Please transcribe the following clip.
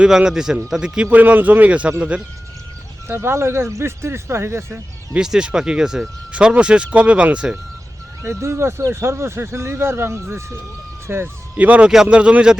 দুই ভাঙা দিছেন, তাতে কি পরিমাণ জমি গেছে আপনাদের? তা ভালো হয়ে গেছে, 20-30 পাখি গেছে। 20-30 পাখি গেছে। সর্বশেষ কবে ভাঙছে? এই 2 বছর সর্বশেষ হলো এবার ভাঙছে শেষ। এবারও কি আপনার জমি জাতি?